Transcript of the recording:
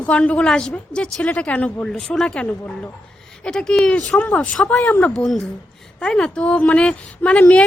গন্ডগোল আসবে যে ছেলেটা কেন বললো, সোনা কেন বললো, এটা কি সম্ভব? সবাই আমরা বন্ধু, তাই না? তো মানে মানে মেয়ে।